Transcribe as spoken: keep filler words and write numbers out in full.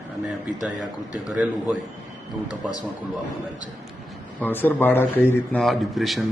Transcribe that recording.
અને પિતાએ આ કૃત્ય કરેલું હોય એવું તપાસમાં ખુલવા પામેલ છે. અ, સર, બાળા કઈ રીતના ડિપ્રેશન?